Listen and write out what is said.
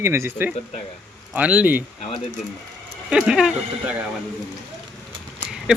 কিনেছিস তুই? 70 টাকা। অনলি? আমাদের জন্য 70 টাকা, আমাদের জন্য।